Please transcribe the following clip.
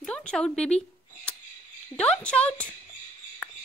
Don't shout, baby. Don't shout.